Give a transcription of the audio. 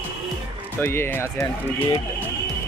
तो ये है यहाँ से एंट्री गेट।